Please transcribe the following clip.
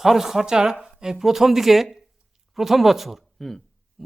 খরচা এই প্রথম দিকে, প্রথম বছর।